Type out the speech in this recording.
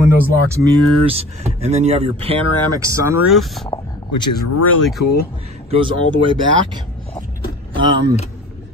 Windows, locks, mirrors, and then you have your panoramic sunroof, which is really cool. Goes all the way back.